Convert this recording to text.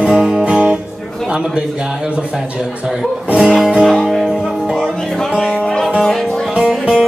I'm a big guy. It was a fat joke, sorry.